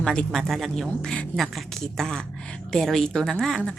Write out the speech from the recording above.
Malikmata lang yung nakakita. Pero ito na nga ang.